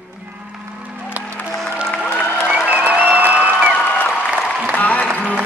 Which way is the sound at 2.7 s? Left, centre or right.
Right.